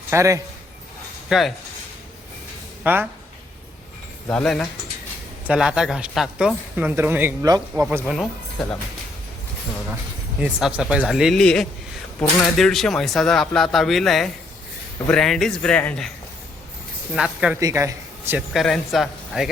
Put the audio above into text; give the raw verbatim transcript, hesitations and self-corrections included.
अरे काय हा झालंय ना? चला, आता घास टाकतो, नंतर मग एक ब्लॉग वापस बनवू. चला मग. बघा, ही साफसफाई झालेली आहे पूर्ण. दीडशे म्हैसाचा आपला आता वेल आहे. Brand is brand. नात करते काय शेतकऱ्यांचा आहे.